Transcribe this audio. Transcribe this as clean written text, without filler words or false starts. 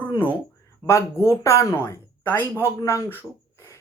বা গোটা নয়, তাই ভগ্নাংশ।